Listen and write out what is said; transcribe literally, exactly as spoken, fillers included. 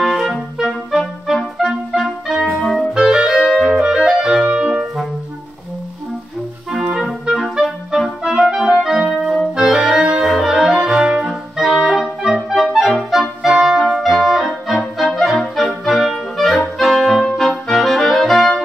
(no speech)